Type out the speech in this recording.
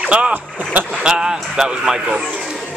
Ah! That was Michael.